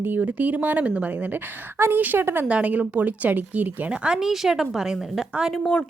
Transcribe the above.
ഈ ഒരു തീരുമാനം എന്ന് പറയുന്നുണ്ട്. അനീഷ് ചേട്ടൻ എന്താണെങ്കിലും പൊളിച്ചടുക്കിയിരിക്കുകയാണ്. അനീഷ് ചേട്ടൻ പറയുന്നുണ്ട് അനുമോൾ.